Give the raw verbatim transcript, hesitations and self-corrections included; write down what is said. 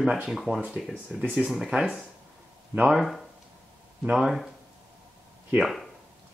Matching corner stickers. So this isn't the case. No, no, here.